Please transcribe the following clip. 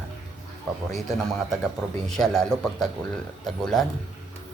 Paborito ng mga taga-probinsya, lalo pag tagulan.